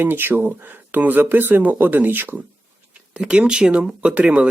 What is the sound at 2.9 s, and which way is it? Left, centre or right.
Speech, centre.